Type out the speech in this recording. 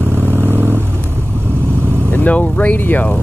And no radio.